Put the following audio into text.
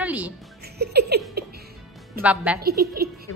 Lì. Vabbè.